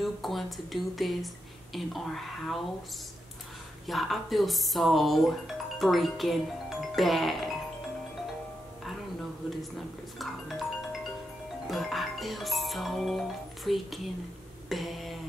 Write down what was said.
You going to do this in our house? Y'all, I feel so freaking bad. I don't know who this number is calling, but I feel so freaking bad.